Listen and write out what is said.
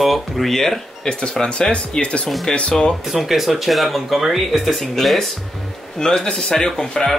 Gruyère, este es francés y este es un queso cheddar Montgomery, este es inglés. No es necesario comprar.